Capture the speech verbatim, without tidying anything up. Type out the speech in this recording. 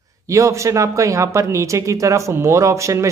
ये ऑप्शन आपका यहाँ पर नीचे की तरफ मोर ऑप्शन में।